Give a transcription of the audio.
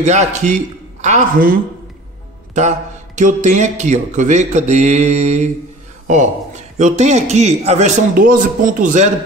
Pegar aqui a ROM, tá? Que eu tenho aqui, ó. Quer ver? Cadê? Ó, eu tenho aqui a versão 12.0.